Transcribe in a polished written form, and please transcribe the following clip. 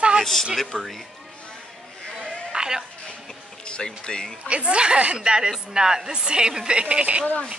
It's slippery. I don't. Same thing. It's not, that is not the same thing. Hold on.